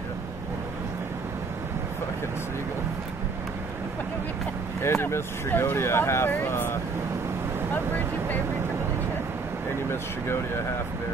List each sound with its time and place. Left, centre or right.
4.8 s speech: left
9.8 s speech: left